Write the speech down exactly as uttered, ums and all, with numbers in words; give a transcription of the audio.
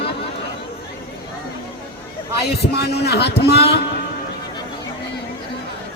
આયુષ્માનોના હાથમાં.